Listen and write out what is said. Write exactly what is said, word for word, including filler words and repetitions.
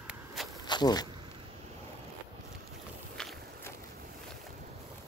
うん。